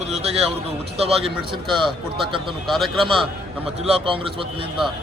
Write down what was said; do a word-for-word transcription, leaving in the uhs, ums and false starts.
ಜೊತೆಗೆ ಅವ್ರಿಗೆ ಉಚಿತವಾಗಿ ಮೆಡಿಸಿನ್ ಕ ಕೊಡ್ತಕ್ಕಂಥ ಕಾರ್ಯಕ್ರಮ ನಮ್ಮ ಜಿಲ್ಲಾ ಕಾಂಗ್ರೆಸ್ ವತಿಯಿಂದ.